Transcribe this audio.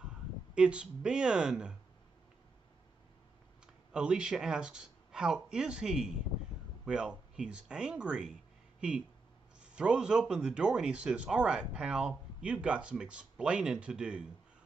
It's Ben. Alicia asks, how is he? Well, he's angry. He throws open the door and he says, all right, pal, you've got some explaining to do.